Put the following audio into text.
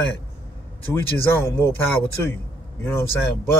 To each his own, more power to you. You know what I'm saying? But